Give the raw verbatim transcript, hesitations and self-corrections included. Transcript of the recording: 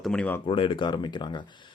மணி வாக்கோட எடுக்க ஆரம்பிக்கிறாங்க.